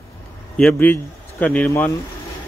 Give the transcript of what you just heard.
यह ब्रिज का निर्माण।